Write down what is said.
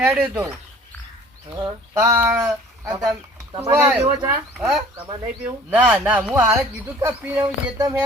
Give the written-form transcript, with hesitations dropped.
હેડ્યો તો. હા. તાણ આ તમારે નહીં પીવો ચા? હા? તમારે નહીં પીવું? ના ના, હું હાલે કીધું કે પીને હું શેતમ.